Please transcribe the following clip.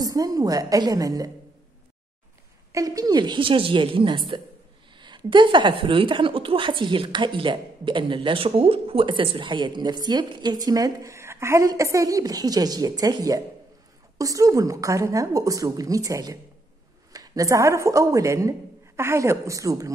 حزنا وألما. البنية الحجاجية للنص. دافع فرويد عن أطروحته القائلة بأن اللاشعور هو أساس الحياة النفسية بالاعتماد على الأساليب الحجاجية التالية: أسلوب المقارنة وأسلوب المثال. نتعرف أولا على أسلوب.